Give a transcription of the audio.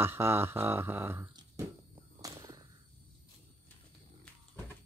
Ha ha ha.